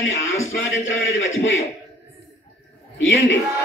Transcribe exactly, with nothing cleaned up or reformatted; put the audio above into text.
ఆస్వాదించడం అనేది మర్చిపోయాం. ఇయ్యండి.